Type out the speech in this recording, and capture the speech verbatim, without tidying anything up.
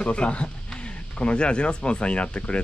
トさん、このジャージのスポンサーになってくれ。